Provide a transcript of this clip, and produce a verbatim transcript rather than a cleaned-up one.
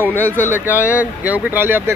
उन्हेल से लेके आए हैं गेहूं की ट्राली, आप देख।